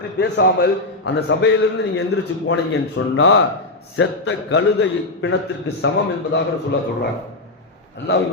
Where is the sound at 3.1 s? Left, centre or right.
Left.